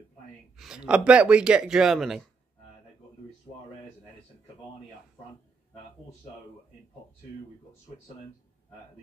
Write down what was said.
I bet we get Germany. They've got Luis Suarez and Edinson Cavani up front. Also in pot two, we've got Switzerland. The